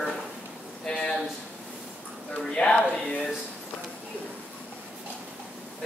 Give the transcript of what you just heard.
And the reality is